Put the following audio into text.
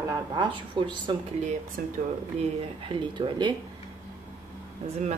على 4. شوفوا السمك اللي قسمته اللي حليته عليه، لازم ما.